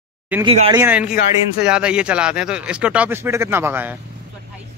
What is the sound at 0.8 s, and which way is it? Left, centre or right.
Speech, centre.